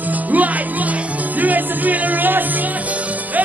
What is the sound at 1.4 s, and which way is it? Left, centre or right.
Music, right.